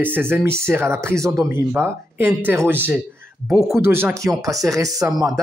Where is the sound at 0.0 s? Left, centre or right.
Right.